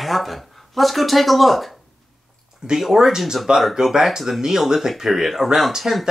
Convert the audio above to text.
Happen. Let's go take a look. The origins of butter go back to the Neolithic period, around 10,000.